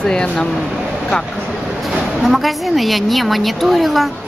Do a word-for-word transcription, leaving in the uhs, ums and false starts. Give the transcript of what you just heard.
Ценам как? Но магазины я не мониторила.